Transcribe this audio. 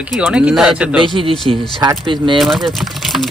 কি অনেকই তো আছে তো। বেশি দিছি, 60 পিস মেয়ে মাছের।